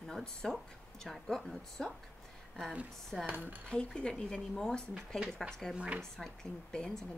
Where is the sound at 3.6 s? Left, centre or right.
Centre.